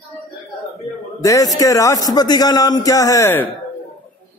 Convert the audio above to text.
देश के राष्ट्रपति का नाम क्या है?